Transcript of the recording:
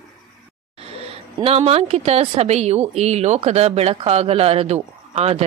ನಾಮಾಂಕಿತ ಸಭೆಯು ಈ ಲೋಕದ ಬೆಳಕಾಗಲಾರದು. ಆದರೆ.